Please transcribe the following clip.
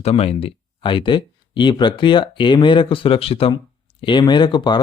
అయితే ఈ ప్రక్రియ ఏ మేరకు సురక్షితం, ఏ మేరకు?